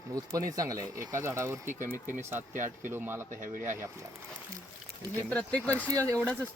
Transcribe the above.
आणि उत्पन्नही चांगलं आहे. एका झाडावरती कमीत कमी 7 ते 8 किलो माल आता ह्यावेळी आहे आपल्या. हे प्रत्येक वर्षी एवढाच असतो?